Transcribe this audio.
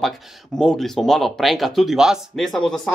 Ampak mogli smo malo prankat tudi vas, ne samo za.